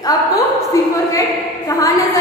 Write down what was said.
आपको silver cat कहाँ नजर